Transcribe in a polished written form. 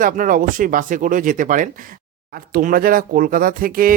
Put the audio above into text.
আপনারা অবশ্যই বাসে করেও যেতে পারেন। আর তোমরা যারা কলকাতা থেকে